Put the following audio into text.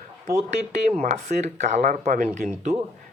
প্রতিটি মাছের কালার পাবেন কিন্তু।